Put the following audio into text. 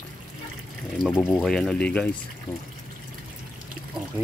Eh, mabubuhay yan uli guys. Oh. Okay.